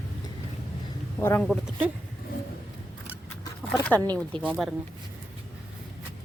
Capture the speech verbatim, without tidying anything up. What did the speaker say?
உரம் கொடுத்துட்டு அப்புறம் தண்ணி ஊற்றிக்குவோம் பாருங்கள்.